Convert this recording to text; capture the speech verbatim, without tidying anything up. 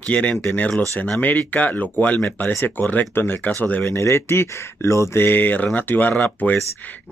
Quieren tenerlos en América, lo cual me parece correcto en el caso de Benedetti. Lo de Renato Ibarra, pues.